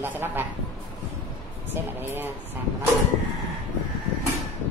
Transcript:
Ta sẽ lắp vào, xếp lại cái sàn lắp vào.